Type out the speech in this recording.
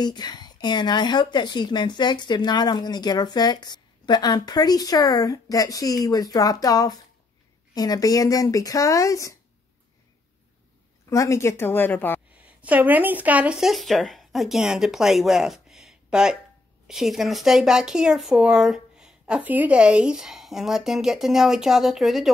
And I hope that she's been fixed. If not, I'm going to get her fixed. But I'm pretty sure that she was dropped off and abandoned because, let me get the litter box. So Remmy's got a sister again to play with. But she's going to stay back here for a few days and let them get to know each other through the door.